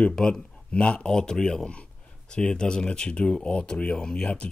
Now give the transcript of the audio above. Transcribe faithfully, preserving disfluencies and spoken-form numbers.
But not all three of them. See, it doesn't let you do all three of them. You have to.